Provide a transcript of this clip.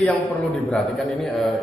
Yang perlu diperhatikan ini.